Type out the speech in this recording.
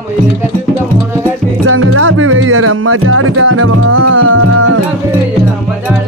జంగదాపి వెయ్యరమ్మ జాడితానమా.